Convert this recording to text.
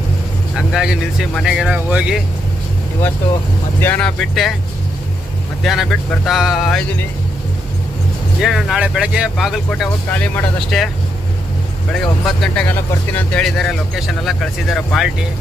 ಹಂಗಾಗಿ ನಿಲ್ಲಿಸಿ ಮನೆಗೆಲ್ಲ ಹೋಗಿ ಇವತ್ತು ಮಧ್ಯಾಹ್ನ ಬಿಟ್ಟೆ. ಮಧ್ಯಾಹ್ನ ಬಿಟ್ಟು ಬರ್ತಾ ಇದ್ದೀನಿ. ಏನು ನಾಳೆ ಬೆಳಗ್ಗೆ ಬಾಗಲಕೋಟೆ ಹೋಗಿ ಖಾಲಿ ಮಾಡೋದಷ್ಟೇ. ಬೆಳಗ್ಗೆ 9 ಗಂಟೆಗೆಲ್ಲ ಬರ್ತೀನಿ ಅಂತ ಹೇಳಿದ್ದಾರೆ. ಲೊಕೇಶನ್ ಎಲ್ಲ ಕಳಿಸಿದ್ದಾರೆ ಪಾರ್ಟಿ.